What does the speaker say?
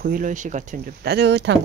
보일러실 같은 좀 따뜻한.